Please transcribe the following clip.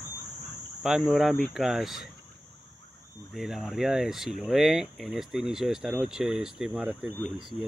Panorámicas de la barriada de Siloé en este inicio de esta noche, de este martes 17.